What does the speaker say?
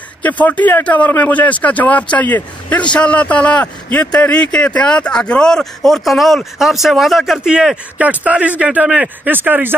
कि 48 आवर में मुझे इसका जवाब चाहिए। इंशाअल्लाह ताला ये तहरीक इत्तेहाद अगरोर और तनौल आपसे वादा करती है कि 48 घंटे में इसका रिजल्ट।